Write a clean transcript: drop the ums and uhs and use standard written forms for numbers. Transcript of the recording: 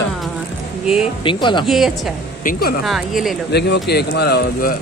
हाँ, ये पिंक वाला, ये अच्छा है। पिंक वाला? हाँ ये ले लो। लेकिन वो केक हमारा जो है।